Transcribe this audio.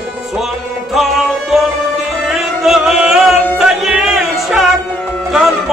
سۄن تھاو دۄن دیٖدن ژَلہِ شک۔